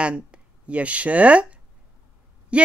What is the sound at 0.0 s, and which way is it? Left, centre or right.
A woman's voice, right.